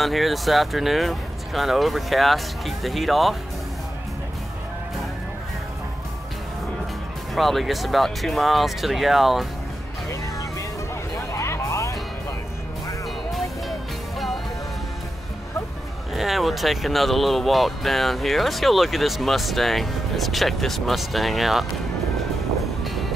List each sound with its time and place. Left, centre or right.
0.0 s speech: centre
7.3 s speech: centre
11.1 s music: left
13.3 s music: centre
16.1 s speech: centre